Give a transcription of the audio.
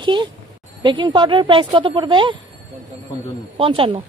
কি বেকিং পাউডারের প্রাইস কত পড়বে? 55।